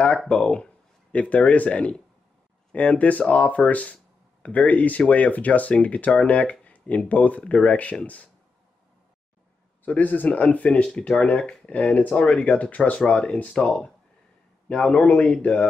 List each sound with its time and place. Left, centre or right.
0.3 s speech: left
9.8 s speech: left